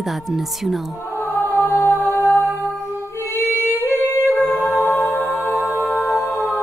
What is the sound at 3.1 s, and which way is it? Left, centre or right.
Female singing, left.